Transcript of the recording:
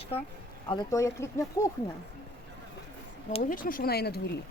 Але то як літня кухня. Ну, логічно, що вона і на дворі.